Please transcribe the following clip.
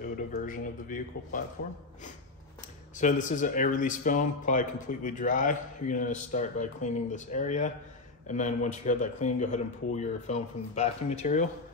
Toyota version of the vehicle platform. So this is an air release film, applied completely dry. You're gonna start by cleaning this area, and then once you have that clean, go ahead and pull your film from the backing material.